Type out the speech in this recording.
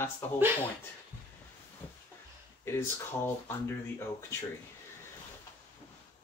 That's the whole point. It is called Under the Oak Tree.